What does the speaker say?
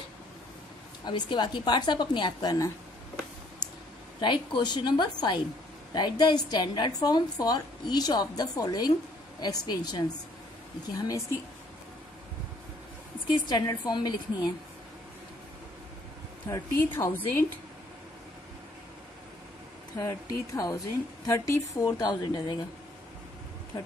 अब इसके बाकी पार्ट्स आप अपने आप करना। Write question number 5, write the standard form for each of the following expansions. देखिए हमें इसकी स्टैंडर्ड फॉर्म में लिखनी है। 30,000 30,000 34,000 आ जाएगा।